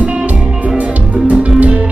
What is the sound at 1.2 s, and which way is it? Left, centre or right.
Music, right.